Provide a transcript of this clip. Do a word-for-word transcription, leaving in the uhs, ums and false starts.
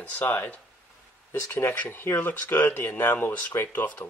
Inside. This connection here looks good. The enamel was scraped off the